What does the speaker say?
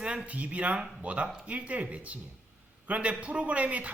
는 DB랑 뭐다? 1대1 매칭이에요. 그런데 프로그램이